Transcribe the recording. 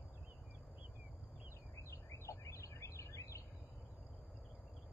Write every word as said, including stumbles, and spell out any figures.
(no speech)